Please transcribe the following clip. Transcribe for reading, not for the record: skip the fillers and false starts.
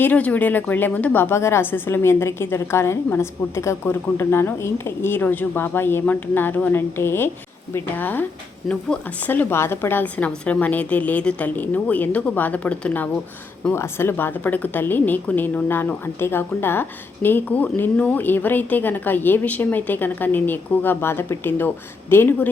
ఈరోజు వీడియోలోకి వెళ్లే ముందు బాబాగారు ఆశీస్సులు మీ అందరికీ దొరకాలని మనస్ఫూర్తిగా కోరుకుంటున్నాను. ఇంకా ఈరోజు బాబా ఏమంటున్నారు అని అంటే, బిడ్డ నువ్వు అస్సలు బాధపడాల్సిన అవసరం అనేది లేదు తల్లి. నువ్వు ఎందుకు బాధపడుతున్నావు? నువ్వు అస్సలు బాధపడకు తల్లి, నీకు నేనున్నాను. అంతేకాకుండా నిన్ను ఎవరైతే గనక ఏ విషయమైతే గనక నిన్ను ఎక్కువగా బాధ పెట్టిందో, దేని గురించి